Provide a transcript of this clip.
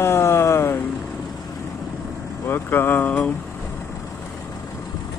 Welcome.